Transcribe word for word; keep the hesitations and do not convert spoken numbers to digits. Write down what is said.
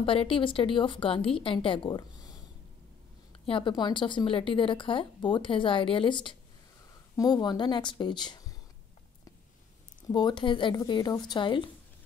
Comparative study of Gandhi and Tagore. यहाँ पे points of similarity दे रखा है। Both as idealist. Move on the next page. Both as advocate of child.